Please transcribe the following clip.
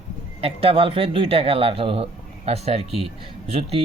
একটা বাল্বের দুইটা কালার আছে আর কি। যদি।